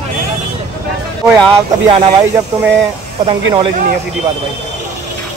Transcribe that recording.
तो यार तभी आना भाई जब तुम्हें पतंग की नॉलेज नहीं है, सीधी बात भाई।